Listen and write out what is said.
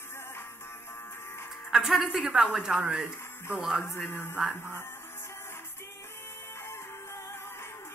I'm trying to think about what genre it belongs in Latin pop.